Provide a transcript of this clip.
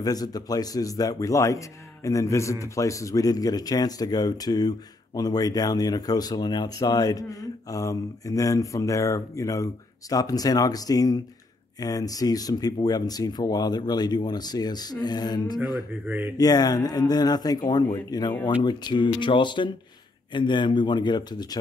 Visit the places that we liked, and then visit the places we didn't get a chance to go to on the way down the Intercoastal and outside. And then from there, you know, stop in St. Augustine and see some people we haven't seen for a while that really do want to see us. And that would be great. Yeah, and then I think Orangewood, you know, Orangewood to Charleston, and then we want to get up to the